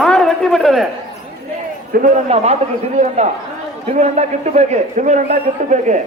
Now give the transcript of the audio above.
மாடு வெற்றி பெற்றது. சில்வர் அண்டா மாட்டுக்கு சில்வர் அண்டா, சில்வர் அண்டா கிஃப்ட் பேக்கு, சில்வர் அண்டா கிஃப்ட் பேக்கு.